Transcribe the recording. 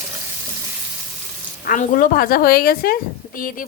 আমগুলো ভাজা হয়ে গেছে, দিয়ে দিব।